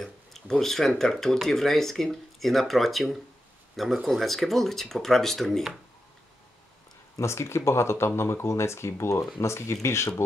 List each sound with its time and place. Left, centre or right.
0.0 s a sound: centre
1.1 s speech: centre
7.2 s speech: left